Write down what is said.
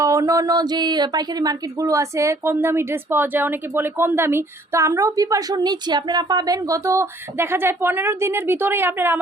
অন্য অন্য যে পাইকারি মার্কেটগুলো আছে কম দামি ড্রেস পাওয়া যায়, অনেকে বলে কম দামি, তো আমরাও প্রিপারেশন নিচ্ছি, আপনারা পাবেন। গত দেখা যায় 15 দিনের ভিতরেই আপনারা।